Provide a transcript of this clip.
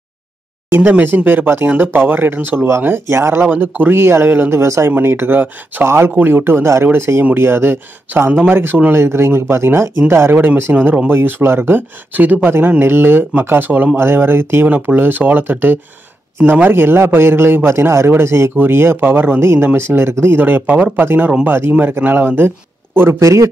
இந்த மெஷின் பேர் பார்த்தீங்கன்னா வந்து பவர் ரேடுன்னு சொல்லுவாங்க. யாரெல்லாம் வந்து குறுகிய அளவில் வந்து விவசாயம் பண்ணிக்கிட்டு இருக்கிறோம், ஸோ ஆள் கூலி விட்டு வந்து அறுவடை செய்ய முடியாது, ஸோ அந்த மாதிரி சூழ்நிலை இருக்கிறவங்களுக்கு பார்த்தீங்கன்னா இந்த அறுவடை மிஷின் வந்து ரொம்ப யூஸ்ஃபுல்லாக இருக்குது. ஸோ இது பார்த்தீங்கன்னா நெல், மக்காசோளம், அதே மாதிரி தீவனப்புல், சோளத்தட்டு, இந்த மாதிரி எல்லா பயிர்களையும் பார்த்தீங்கன்னா அறுவடை செய்யக்கூடிய பவர் வந்து இந்த மிஷினில் இருக்குது. இதோடைய பவர் பார்த்தீங்கன்னா ரொம்ப அதிகமாக இருக்கிறனால வந்து ஒரு பெரிய